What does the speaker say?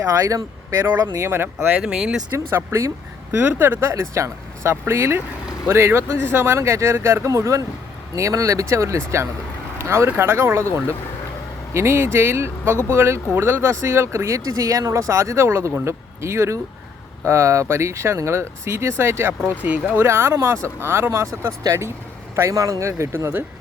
1000 പേരോളം നിയമനം, അതായത് മെയിൻ ലിസ്റ്റും സപ്ലിയും തീർത്തെടുത്ത ലിസ്റ്റാണ്. സപ്ലിയിൽ ഒരു 75% കാറ്റഗറിക്കാർക്ക് മുഴുവൻ നിയമനം ലഭിച്ച ഒരു ലിസ്റ്റാണത്. ആ ഒരു ഘടകമുള്ളത് കൊണ്ടും ഇനി ജയിൽ വകുപ്പുകളിൽ കൂടുതൽ തസ്തികകൾ ക്രിയേറ്റ് ചെയ്യാനുള്ള സാധ്യത ഉള്ളത് കൊണ്ടും ഈ ഒരു പരീക്ഷ നിങ്ങൾ സീരിയസ് ആയിട്ട് അപ്രോച്ച് ചെയ്യുക. ഒരു 6 മാസത്തെ സ്റ്റഡി ടൈമാണ് നിങ്ങൾക്ക് കിട്ടുന്നത്.